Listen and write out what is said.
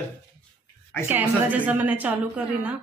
Camera जैसा मैंने चालू करी ना।